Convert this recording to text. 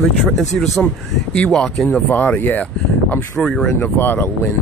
And see, there's some Ewok in Nevada. Yeah, I'm sure you're in Nevada, Lynn.